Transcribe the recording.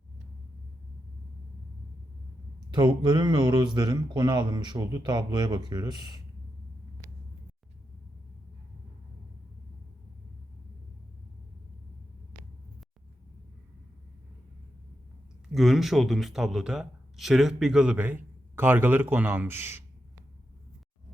Tavukların ve horozların konu alınmış olduğu tabloya bakıyoruz. Görmüş olduğumuz tabloda Şeref Bigalı Bey kargaları konu almış.